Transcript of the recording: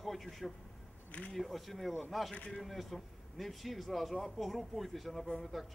Хочу, щоб її оцінило наше керівництво. Не всіх зразу, а погрупуйтеся, напевно, так.